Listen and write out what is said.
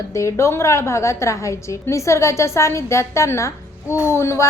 डोंगराळ भागात राहायचे. निसर्गाच्या सानिध्यात त्यांना ऊन.